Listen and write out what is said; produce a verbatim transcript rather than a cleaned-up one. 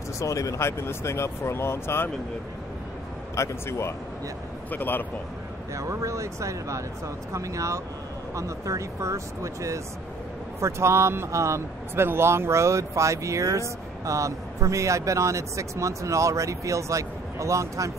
To Sony been hyping this thing up for a long time, and it, I can see why. Yeah. It's like a lot of fun. Yeah, we're really excited about it. So it's coming out on the thirty-first, which is, for Tom, um, it's been a long road, five years. Yeah. Um, for me, I've been on it six months, and it already feels like a long time.